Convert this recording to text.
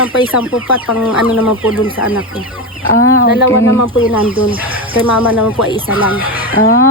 Po isang pupat pang ano naman po dun sa anak ko. Ah, okay. Dalawa naman po yun nandun. Kay mama naman po ay isa lang. Ah.